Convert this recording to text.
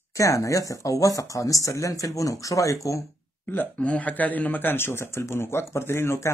كان يثق أو وثق مستر لين في البنوك. شو رأيكم؟ لا، ما هو حكى لي إنه ما كانش يوثق في البنوك، وأكبر دليل إنه كان.